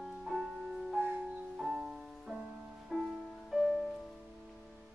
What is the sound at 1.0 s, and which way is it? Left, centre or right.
Music, centre.